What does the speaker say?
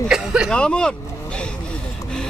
Yağmur.